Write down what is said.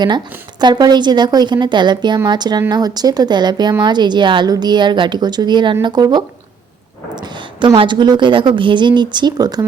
না। তারপরে এই যে দেখো এখানে তেলাপিয়া মাছ রান্না হচ্ছে। তো তেলাপিয়া মাছ এই যে আলু দিয়ে আর গাটি কচু দিয়ে রান্না করব। তো মাছগুলোকে দেখো ভেজে নিচ্ছি প্রথমে।